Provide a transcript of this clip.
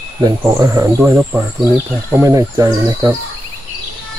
แหล่งของอาหารด้วยหรือเปล่าตัวนี้ผมก็ไม่แน่ใจนะครับ